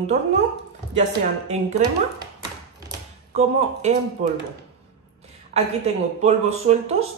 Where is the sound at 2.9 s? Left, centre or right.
Centre.